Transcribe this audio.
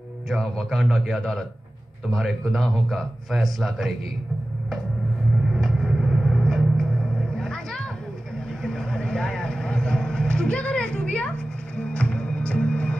जहां वकांडा की अदालत तुम्हारे गुनाहों का फैसला करेगी। आ जाओ। तू क्या कर रहा है? तू भी आ।